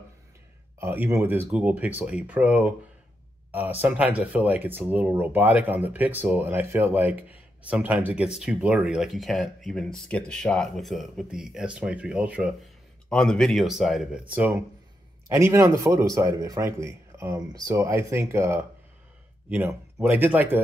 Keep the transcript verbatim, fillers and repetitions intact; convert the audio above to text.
Uh, even with this Google Pixel eight Pro, uh, sometimes I feel like it's a little robotic on the Pixel, and I feel like sometimes it gets too blurry. Like you can't even get the shot with the, with the S twenty-three Ultra on the video side of it. So, and even on the photo side of it, frankly. Um, so I think, uh, you know, what I did like the